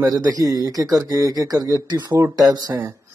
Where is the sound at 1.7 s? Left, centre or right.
Right.